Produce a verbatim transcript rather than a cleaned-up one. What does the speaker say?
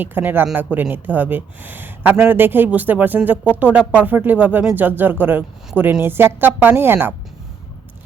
এখানে রান্না করে নিতে হবে। আপনারা দেখেই বুঝতে পারছেন যে কতটা পারফেক্টলিভাবে আমি জর্জর করে করে নিয়েছি। এক কাপ পানি এনাফ।